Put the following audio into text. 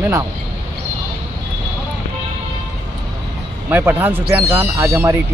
में ना हो। मैं पठान सुफियान खान, आज हमारी।